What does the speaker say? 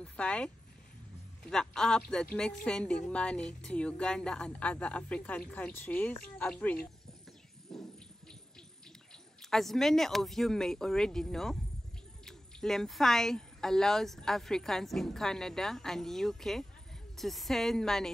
LemFi, the app that makes sending money to Uganda and other African countries a breeze. As many of you may already know, LemFi allows Africans in Canada and UK to send money.